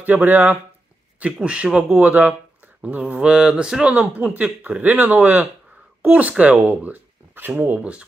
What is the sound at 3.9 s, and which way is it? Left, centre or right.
Speech, right.